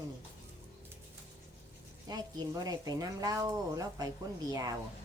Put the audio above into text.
ยายกินบ่ได้ไปนำเลา เลาไปคนเดียว